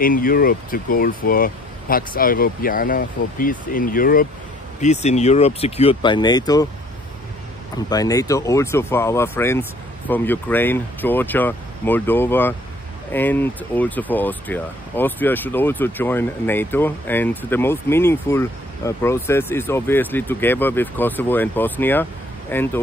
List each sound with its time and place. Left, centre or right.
0.0 s speech: left; by 6.7 s centre
7.7 s speech: centre